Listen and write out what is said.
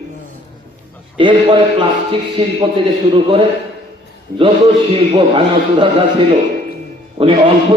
এরপরে প্লাস্টিক শিল্প থেকে শুরু করে যত শিল্প ভাঙাচোরা যা ছিল, উনি অল্প।